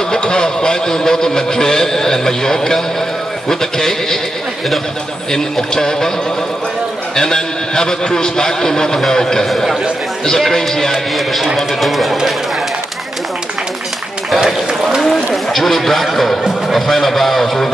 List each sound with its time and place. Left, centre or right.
0.1 s a man's voice: centre
5.3 s a man's voice: centre
7.2 s a man's voice: centre
10.5 s a man's voice: centre
14.4 s run: centre
15.0 s a man's voice: centre